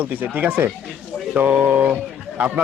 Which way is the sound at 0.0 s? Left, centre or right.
Right.